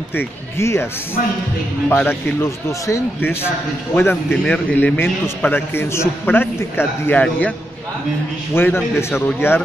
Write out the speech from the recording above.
Guías para que los docentes puedan tener elementos para que en su práctica diaria puedan desarrollar.